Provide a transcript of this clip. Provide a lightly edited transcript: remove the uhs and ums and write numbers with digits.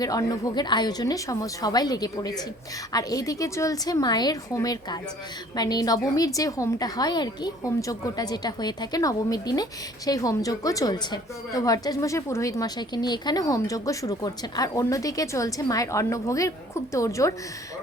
অন্নভোগের আয়োজনে সবাই লেগে পড়েছি। আর এইদিকে চলছে মায়ের হোমের কাজ, মানে নবমীর যে হোমটা হয় আর কি, হোমযজ্ঞটা যেটা হয়ে থাকে নবমীর দিনে, সেই হোমযজ্ঞ চলছে। তো ভট্টাচার্য মশাই পুরোহিত মশাইকে নিয়ে এখানে হোমযজ্ঞ শুরু করছেন। আর অন্যদিকে চলছে মায়ের অন্নভোগের খুব তোড়জোড়।